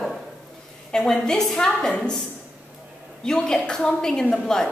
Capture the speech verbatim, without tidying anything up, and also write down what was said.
And when this happens, you'll get clumping in the blood.